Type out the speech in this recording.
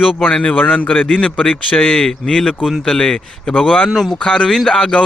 પણ એની વર્ણન કરે, દિન પરીક્ષયે નીલકુંતલે, કે ભગવાનનું મુખારવિંદ આ.